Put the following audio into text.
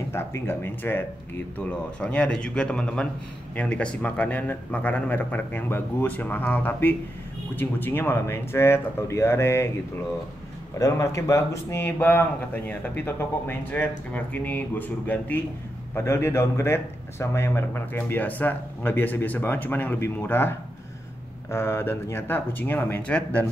Tapi nggak mencret gitu loh. Soalnya ada juga teman-teman yang dikasih makanan merek-merek yang bagus, yang mahal, tapi kucing-kucingnya malah mencret atau diare gitu loh. Padahal mereknya bagus nih bang katanya, tapi toto kok mencret ke merek ini, gue suruh ganti. Padahal dia downgrade sama yang merek-merek yang biasa, nggak biasa-biasa banget, cuman yang lebih murah. Dan ternyata kucingnya nggak mencret dan